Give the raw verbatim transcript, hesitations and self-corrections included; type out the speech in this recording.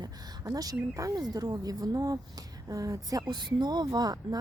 А наше ментальне здоров'я, воно це основа.